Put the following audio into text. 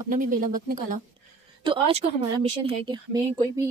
अपना भी वेला वक्त निकाला। तो आज का हमारा मिशन है कि हमें कोई भी।